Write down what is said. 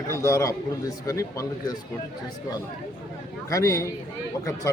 ద్వారా అప్పులు తీసుకొని పనులు చేసుకోవాలి. కానీ ఒక